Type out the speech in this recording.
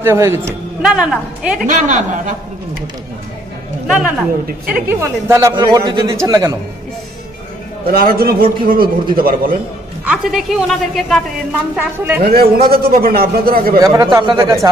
হয়ে গেছে। না না না, এটা না না না, রাত্রে কোনো ভোট হবে না। না না না, এটা কি বলেন? তাহলে আপনারা ভোট দিতে দিচ্ছেন না কেন? তাহলে আরেকজন ভোট কিভাবে ভোট দিতে পারে বলেন? আচ্ছা দেখি ওনাদেরকে নামটা আসলে। ওনাদের তো ব্যাপার না, আপনাদের আগে ব্যাপারটা তো আপনাদের কাছে।